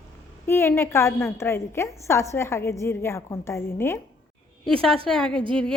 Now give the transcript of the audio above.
ಈ ಎಣ್ಣೆ ಕಾದ ನಂತರ ಇದಕ್ಕೆ ಸಾಸಿವೆ ಹಾಗೆ ಜೀರಿಗೆ ಹಾಕ್ಕೊತಾ ಇದ್ದೀನಿ. ಈ ಸಾಸಿವೆ ಹಾಗೆ ಜೀರಿಗೆ.